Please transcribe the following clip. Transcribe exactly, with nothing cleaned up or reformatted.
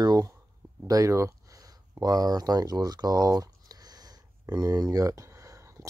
Data wire, I think is what it's called. And then you got the